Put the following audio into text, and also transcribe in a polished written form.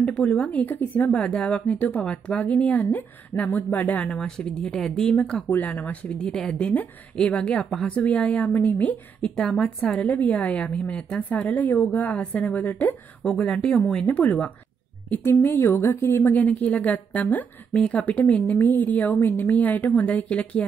පුළුවන් ඒක කිසිම බාධාවක් නැතුව පවත්වාගෙන යන්න. නමුත් බඩ අනවශ්‍ය විදිහට ඇදීම, කකුල් අනවශ්‍ය විදිහට ඇදෙන ඒ වගේ අපහසු ව්‍යායාම නෙමෙයි. ඉතාමත් සරල ව්‍යායාම. එහෙම නැත්නම් සරල යෝගා ආසනවලට ඕගොල්ලන්ට යොමු වෙන්න පුළුවන්. ඉතින් මේ යෝගා කිරීම ගැන කියලා ගත්තම මේක අපිට මෙන්න මේ ඉරියව් මෙන්න මේ අයට හොඳයි කියලා කියන්න.